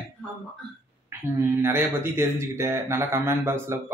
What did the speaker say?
ஆமா. நிறைய பத்தி தெரிஞ்சுக்கிட்டேன். நல்லா கமெண்ட் பாக்ஸ்ல.